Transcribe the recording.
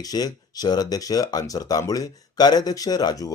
शेख, शहर अध्यक्ष अन्सर तांबोळी, कार्याध्यक्ष राजू.